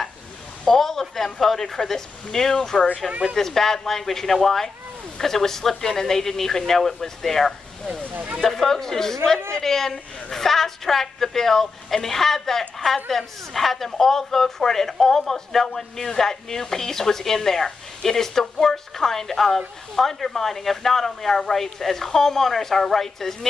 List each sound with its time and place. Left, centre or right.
0.7 s speech: centre
8.1 s speech: right
8.4 s speech: centre